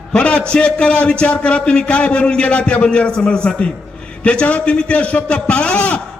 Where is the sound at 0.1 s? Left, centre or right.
Left.